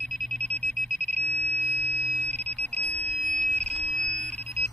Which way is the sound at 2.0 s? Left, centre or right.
Centre.